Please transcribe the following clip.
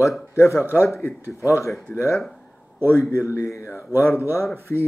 Vettefakat, ittifak ettiler. Oy birliğine vardılar. Fi.